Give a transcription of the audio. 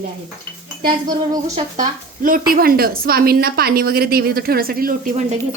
आहेत. त्याचबरोबर बघू शकता लोटी भांड, स्वामींना पाणी वगैरे देवी ठेवण्यासाठी लोटी भांड घेतलं.